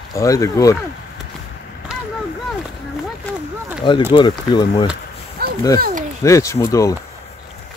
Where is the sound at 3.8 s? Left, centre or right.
Centre.